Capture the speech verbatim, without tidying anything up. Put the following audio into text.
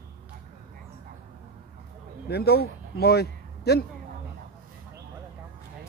Điểm Tú mười chín.